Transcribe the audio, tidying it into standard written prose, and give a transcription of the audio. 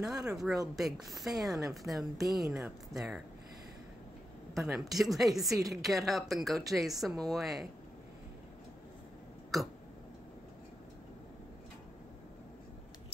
Not a real big fan of them being up there, but I'm too lazy to get up and go chase them away. Go.